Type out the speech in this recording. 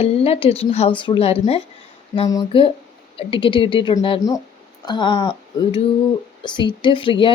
എല്ലാ തിയേറ്ററും ഹൗസ് ഫുള്ളായിരുന്നേ. നമുക്ക് ടിക്കറ്റ് കിട്ടിയിട്ടുണ്ടായിരുന്നു. ഒരു സീറ്റ് ഫ്രീ.